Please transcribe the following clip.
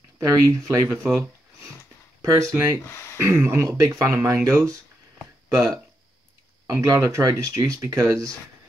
Very flavourful. Personally, I'm not a big fan of mangoes, but I'm glad I tried this juice because